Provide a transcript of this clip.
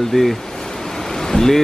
Li.